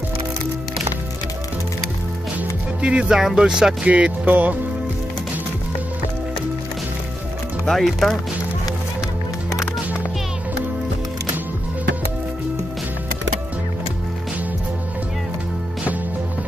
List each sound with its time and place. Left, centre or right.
2.8 s speech: centre
7.6 s speech: centre